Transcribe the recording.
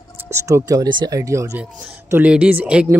Stock के हवाले से आइडिया हो जाए। तो लेडीज़ एक।